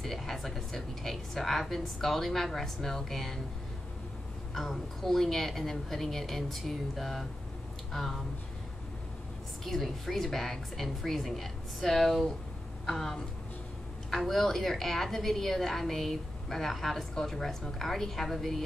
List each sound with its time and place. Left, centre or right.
0.0 s a woman's voice: centre
4.6 s a woman's voice: centre
9.7 s a woman's voice: centre